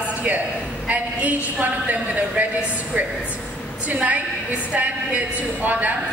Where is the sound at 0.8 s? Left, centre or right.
Right.